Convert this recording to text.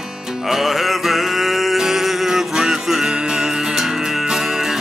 I have everything.